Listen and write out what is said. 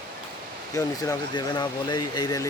কেউ নিচে নামতে দেবে না বলেই এই রেলিং।